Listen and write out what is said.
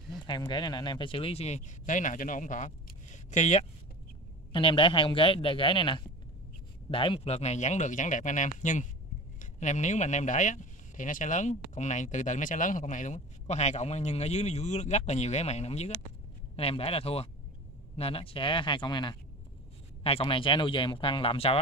Hai con rễ này nè anh em phải xử lý thế nào cho nó ổn thỏa. Khi á anh em để hai con rễ này nè, để một lượt này vẫn được, vẫn đẹp anh em, nhưng anh em nếu mà anh em để á thì nó sẽ lớn, cọng này từ từ nó sẽ lớn hơn cọng này luôn á. Có hai cọng nhưng ở dưới nó giữ rất là nhiều rễ màng nằm dưới á, anh em để là thua. Nên nó sẽ hai cọng này nè, hai cọng này sẽ nuôi về một thân làm sao đó.